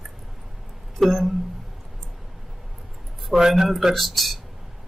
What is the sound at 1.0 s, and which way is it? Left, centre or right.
Speech, centre.